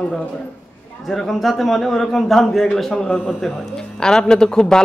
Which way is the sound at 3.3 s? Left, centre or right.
Centre.